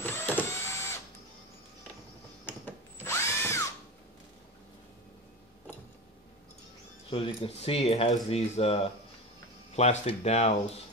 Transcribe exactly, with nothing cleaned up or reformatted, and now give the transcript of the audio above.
So as you can see, it has these uh, plastic dowels.